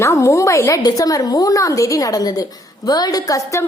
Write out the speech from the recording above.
மும்பைல டிசம்பர் 3ஆம் தேதி நடந்தது. World custom.